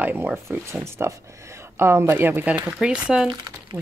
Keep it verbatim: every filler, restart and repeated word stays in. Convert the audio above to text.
Buy more fruits and stuff. Um, but yeah, we got a Capri Sun. We